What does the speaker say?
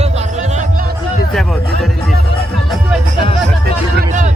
30 आहे भाऊ, 30 आणि 30. फक्त 30 रुपयाची.